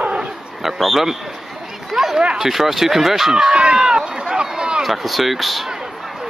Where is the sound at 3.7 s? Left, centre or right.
Right.